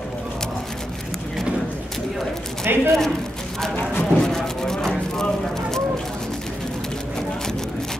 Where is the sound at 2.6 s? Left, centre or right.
Right.